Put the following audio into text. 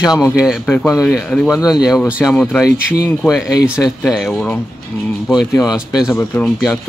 Diciamo che per quanto riguarda gli euro siamo tra i 5 e i 7 euro, un pochettino la spesa per un piatto.